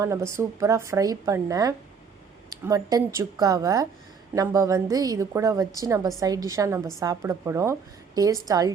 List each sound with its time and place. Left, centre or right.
0.0 s a woman's voice: centre